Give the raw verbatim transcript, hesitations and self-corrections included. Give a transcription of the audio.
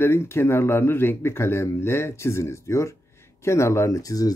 Kenarlarını renkli kalemle çiziniz diyor. Kenarlarını çiziniz.